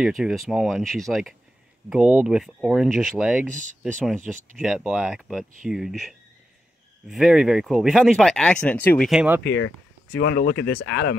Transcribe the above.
Here too, the small one. She's like gold with orangish legs. This one is just jet black, but huge. Very, very cool. We found these by accident too. We came up here because we wanted to look at this atom.